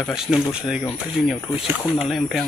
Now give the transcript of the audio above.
जागासिनो दं दस्रा जायगायाव, ओमफ्राय जोंनियावथ' एसे खम नालाय। ओमफ्राय आं।